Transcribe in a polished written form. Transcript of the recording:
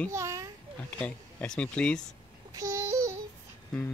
Yeah. Okay. Esme, please. Please.